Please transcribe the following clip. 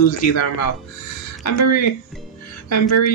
Losing teeth out of my mouth. I'm very.